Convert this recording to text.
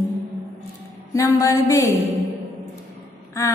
Number 2.